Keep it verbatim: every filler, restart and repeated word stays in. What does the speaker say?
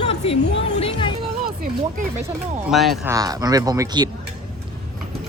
หลอดสีม่วงรู้ได้ไงแล้วหลอดสีม่วงแกเห็นไหมฉันหรอ ไม่ค่ะ มันเป็นพรหมลิขิต